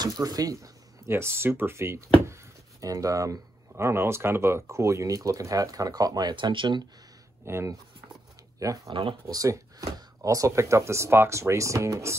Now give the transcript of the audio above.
Superfeet? Yes, Superfeet. And I don't know, it's kind of a cool, unique looking hat. Kind of caught my attention. And yeah, I don't know. We'll see. Also picked up this Fox Racing.